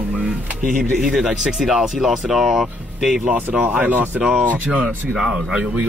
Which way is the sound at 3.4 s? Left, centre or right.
Right.